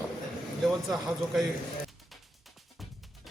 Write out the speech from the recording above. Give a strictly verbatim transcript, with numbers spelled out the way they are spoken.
लेवलचा हा जो काही.